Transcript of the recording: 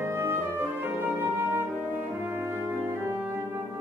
(no speech)